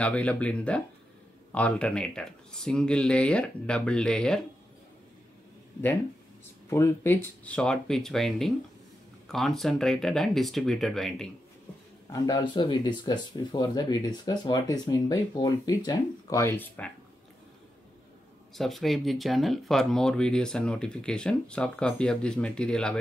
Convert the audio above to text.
Available in the alternator. Single layer, double layer, then full pitch, short pitch winding, concentrated and distributed winding. And also we discussed, before that we discussed what is meant by pole pitch and coil span. Subscribe the channel for more videos and notification. Soft copy of this material available.